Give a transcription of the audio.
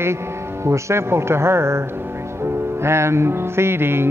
Was simple to her and feeding.